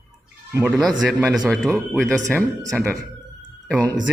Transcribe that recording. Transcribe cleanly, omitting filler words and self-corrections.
Modulus z minus y2 with the same center এবং।